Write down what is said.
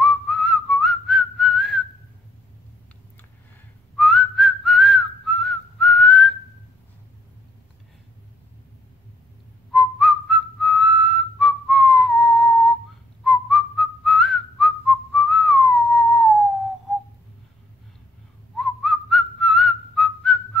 (no speech)